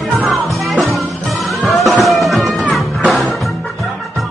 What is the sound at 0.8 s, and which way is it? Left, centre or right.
Music, centre.